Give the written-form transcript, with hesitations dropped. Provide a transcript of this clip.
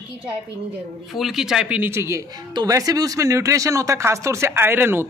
की चाय पीनी जरूरी है। फूल की चाय पीनी चाहिए। तो वैसे भी उसमें न्यूट्रिशन होता है, खासतौर से आयरन होता।